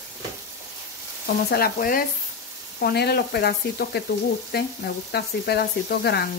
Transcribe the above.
Como se la puedes poner en los pedacitos que tú guste. Me gusta así pedacitos grandes.